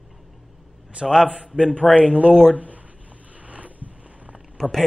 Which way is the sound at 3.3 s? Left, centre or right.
Right.